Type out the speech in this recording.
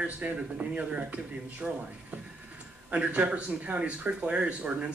Standard than any other activity in the shoreline. Under Jefferson County's Critical Areas Ordinance,